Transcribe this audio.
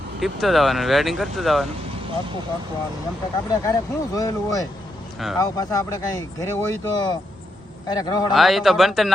ટીપતો જવાનું, વેલ્ડિંગ કરતો જવાનું. પાકું પાકું હાલ. એમ કંઈક આપણે ક્યારેક શું જોયેલું હોય. હા. આવો પાછા આપણે કઈ ઘરે હોય તો ક્યારેક રહોડા. હા, એ તો બનતર.